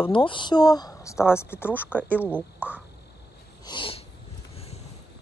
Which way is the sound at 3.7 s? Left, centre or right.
Centre.